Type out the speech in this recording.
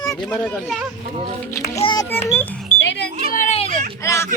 ഇതെന്തുവാടാ ഇത്?